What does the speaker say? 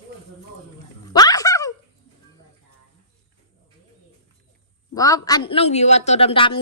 ว้าย บอบอันน้องวิวว่าตัวดำๆ